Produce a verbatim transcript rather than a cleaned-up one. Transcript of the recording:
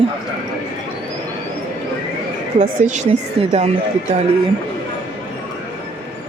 Класичний сніданок в Італії.